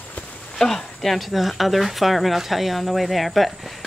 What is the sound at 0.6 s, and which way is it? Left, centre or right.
Speech, centre.